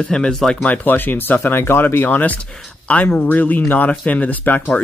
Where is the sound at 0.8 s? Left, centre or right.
Left.